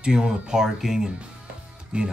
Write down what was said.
Dealing with parking and, you know.